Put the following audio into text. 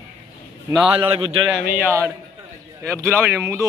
नाल वाले गुज्जर एवें यार। अब्दुल्ला भाई ने मुंह धो।